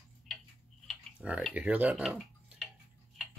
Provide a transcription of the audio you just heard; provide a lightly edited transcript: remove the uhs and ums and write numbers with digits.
All right, you hear that now?